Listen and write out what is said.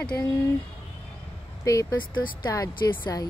పేపర్స్తో start చేశాయి.